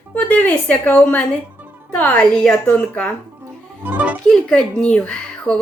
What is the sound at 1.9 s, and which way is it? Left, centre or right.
Speech, left.